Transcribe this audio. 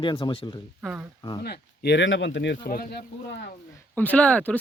ಏನು ಸಮಸ್ಯೆ ಇಲ್ಲ ರೀ. ಹಾಂ. ಏರಿಯಾನ ಬಂತು ನೀರು ಚಲೋ ಐತ್ರಿ. ಒಂದ್ಸಲ ತೋರಿಸ್.